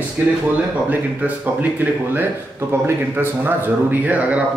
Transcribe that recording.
इसके लिए खोल रहे हैं, public interest, public के लिए खोल रहे हैं, तो पब्लिक इंटरेस्ट होना जरूरी है। अगर आप।